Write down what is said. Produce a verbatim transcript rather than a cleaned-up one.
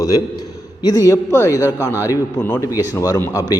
இது எப்போ இதற்கான அறிவிப்பு நோட்டிஃபிகேஷன் வரும் அப்படி.